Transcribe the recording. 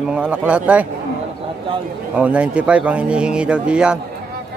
Mga anak lahat ay. Oh, 95 ang hinihingi daw diyan.